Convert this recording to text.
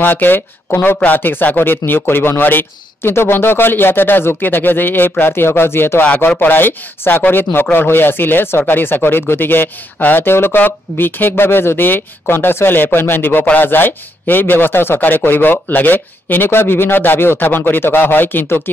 নোহোৱাকৈ কোনো প্ৰাৰ্থীক চাকৰিত নিয়োগ কৰিব নোৱাৰি। কিন্তু বন্ধুসকল, ইয়াত এটা যুক্তি থাকে যে এই প্ৰাৰ্থীসকল যিহেতু আগৰ পৰাই চাকৰিত মকৰল হৈ আছিলে চৰকাৰী চাকৰিত, গতিকে তেওঁলোকক বিশেষভাৱে যদি কণ্ট্ৰাকচুৱেল এপইণ্টমেণ্ট দিব পৰা যায়, এই ব্যৱস্থাও চৰকাৰে কৰিব লাগে। এনেকুৱা বিভিন্ন দাবী উত্থাপন কৰি থকা হয়। কিন্তু।